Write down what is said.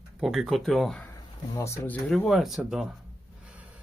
Поки котел у нас розігрівається, да.